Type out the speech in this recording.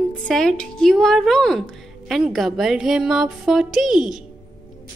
Said, "You are wrong," and gobbled him up for tea.